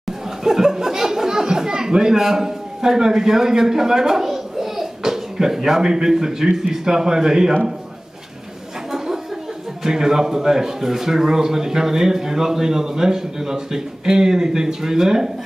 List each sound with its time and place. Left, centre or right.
0.4 s speech: centre
8.9 s a sound: centre
9.8 s speech: centre